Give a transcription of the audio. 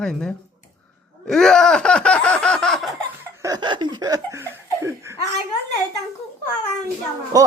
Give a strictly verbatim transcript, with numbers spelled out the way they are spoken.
있나요? 으아! 아, 근데 일단 코코아밤이잖아. 어,